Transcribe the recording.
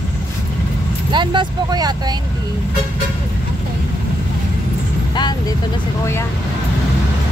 Landbus po kuya, 20. Yan, dito na si kuya.